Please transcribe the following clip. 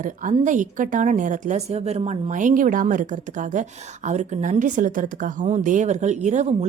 அந்த இக்கட்டான நேரத்தில் சிவபெருமான் மயங்கி விடாமல் இருக்கிறதுக்காக அவருக்கு நன்றி செலுத்துறதுக்காகவும் தேவர்கள் இரவு